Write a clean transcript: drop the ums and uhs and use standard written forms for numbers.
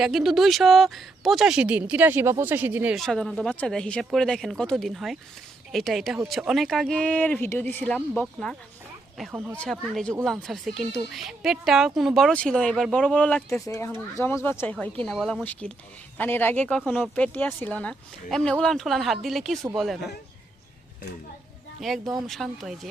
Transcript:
কিন্তু 285 দিন, 83 বা 85 দিনের সাধারণত বাচ্চা দেয়, হিসাব করে দেখেন কতদিন হয়। এটা হচ্ছে অনেক আগের ভিডিও দিছিলাম বকনা। এখন হচ্ছে আপনার এই যে উলান ছাড়ছে, কিন্তু পেটটা কোনো বড় ছিল, এবার বড় বড় লাগতেছে। এখন যমজ বাচ্চাই হয় কিনা বলা মুশকিল, কারণ এর আগে কখনো পেটিয়া ছিল না। এমনি উলান ঠুলান হাত দিলে কিছু বলে না, একদম শান্ত। এই যে।